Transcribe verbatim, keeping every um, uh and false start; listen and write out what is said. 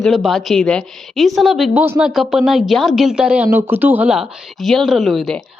ಬಾಕಿ ಇದೆ. ಈ ಸಲ ಬಿಗ್ ಬಾಸ್ನ ಕಪ್ಪನ್ನ ಯಾರು ಗೆಲ್ತಾರೆ ಅನ್ನೋ ಕುತೂಹಲ ಎಲ್ಲರಲ್ಲೂ ಇದೆ.